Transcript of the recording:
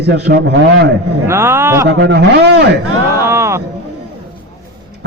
সব হয়? না। কথা কয় না, হয়? না।